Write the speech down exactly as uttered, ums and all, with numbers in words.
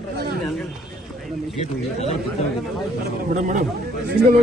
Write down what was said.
Madam madam.